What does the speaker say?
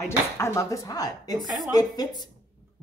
I love this hat. It fits.